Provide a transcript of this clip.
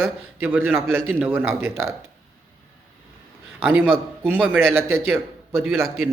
ते बदलून आपल्याला ते नवं नाव देतात. आणि मग कुंभमेळ्याला त्याचे पदवी लागते.